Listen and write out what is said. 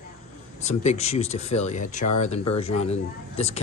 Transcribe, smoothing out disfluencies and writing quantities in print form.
Some big shoes to fill. You had Chara, then Bergeron, and this.